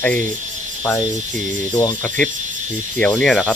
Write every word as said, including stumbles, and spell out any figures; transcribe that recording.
ไอ้ไฟสี่ดวงกระพริบสีเขียวเนี่ยแหละครับ